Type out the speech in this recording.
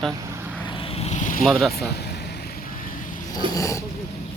মাদ্রাসা।